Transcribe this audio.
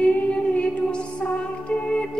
Spiritus Sancti.